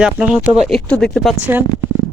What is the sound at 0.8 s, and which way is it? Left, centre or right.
Speech, centre.